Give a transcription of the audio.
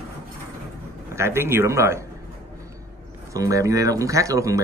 Cải tiến nhiều lắm rồi. Phần mềm như đây nó cũng khác với phần mềm.